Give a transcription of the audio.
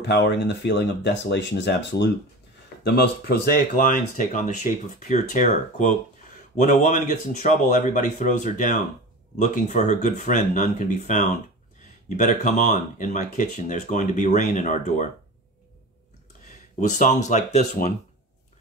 Overpowering and the feeling of desolation is absolute. The most prosaic lines take on the shape of pure terror. Quote, "When a woman gets in trouble, everybody throws her down. Looking for her good friend, none can be found. You better come on, in my kitchen, there's going to be rain in our door." It was songs like this one.